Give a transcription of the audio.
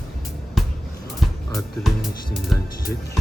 Alp de benim içtiğimden içecek.